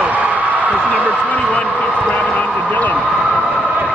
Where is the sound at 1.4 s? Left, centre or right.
Left.